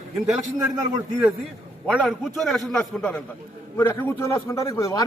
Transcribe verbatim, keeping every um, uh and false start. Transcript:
ఇంత ఎలక్షన్ జరిగిందని కూడా తీసేసి వాళ్ళు అక్కడ కూర్చొని ఎలక్షన్ రాసుకుంటారంట. మరి ఎక్కడ కూర్చొని రాసుకుంటారు? ఇప్పుడు.